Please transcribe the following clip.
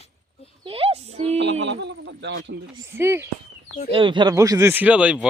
এই ফের বসে যে ছিড়া যায়।